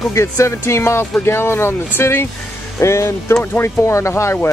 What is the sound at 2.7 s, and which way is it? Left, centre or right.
Speech, left.